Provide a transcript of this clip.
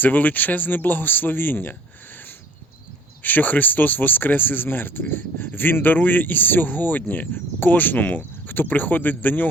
Це величезне благословіння, що Христос воскрес із мертвих. Він дарує і сьогодні кожному, хто приходить до Нього.